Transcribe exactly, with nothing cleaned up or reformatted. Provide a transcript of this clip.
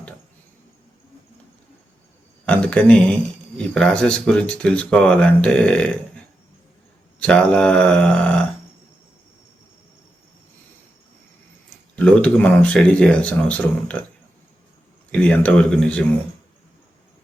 అందుకని ఈ ప్రాసెస్ గురించి తెలుసుకోవాలంటే చాలా లోతుగా మనం స్టడీ చేయాల్సిన అవసరం ఉంటుంది. ఇది ఎంతవరకు నిజము?